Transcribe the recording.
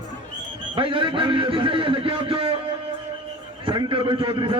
ભાઈ, દરેકને વિનંતી છે, એ જગ્યા આપજો. શંકરભાઈ ચૌધરી.